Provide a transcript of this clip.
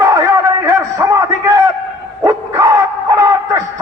আলাইহির সমাধিকে উৎখাত করার চেষ্টা।